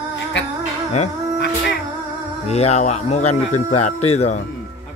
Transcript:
Ket. Heh? Iya, awakmu kan ben bathi to.